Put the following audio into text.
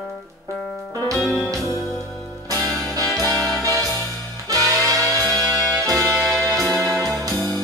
(no speech)